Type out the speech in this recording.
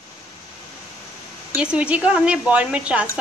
ये सूजी को हमने बॉल में ट्रांसफ़र।